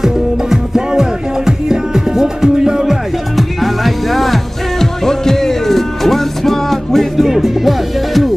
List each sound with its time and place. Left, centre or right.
0.0 s music: centre
3.3 s music: centre
4.7 s music: centre
7.2 s music: centre